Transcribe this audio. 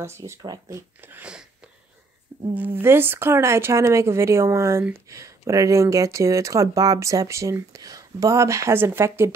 Used correctly. This card I tried to make a video on, but I didn't get to. It's called Bobception. Bob has infected